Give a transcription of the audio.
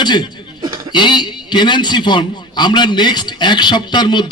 আছে? এই tenancy form আমরা নেক্সট এক সপ্তাহের মধ্যে।